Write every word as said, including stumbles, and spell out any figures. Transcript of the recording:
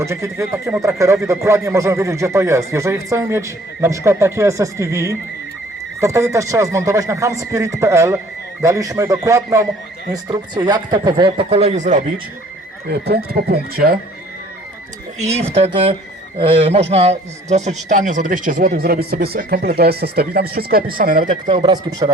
Dzięki takiemu trackerowi dokładnie możemy wiedzieć, gdzie to jest. Jeżeli chcemy mieć na przykład takie S S T V, to wtedy też trzeba zmontować na hamspirit kropka p l. Daliśmy dokładną instrukcję, jak to po, po kolei zrobić, y, punkt po punkcie. I wtedy y, można dosyć tanio, za dwieście złotych zrobić sobie komplet do S S T V. Tam jest wszystko opisane, nawet jak te obrazki przerabiać.